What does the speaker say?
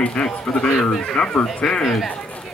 Next for the Bears, number 10,